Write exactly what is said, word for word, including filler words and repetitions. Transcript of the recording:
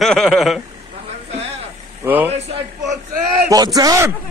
No. Pojď sem! Pojď sem!